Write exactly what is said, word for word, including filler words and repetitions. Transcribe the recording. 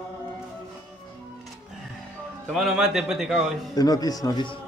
Tomá nomás, después te cago. No quiso, no quiso.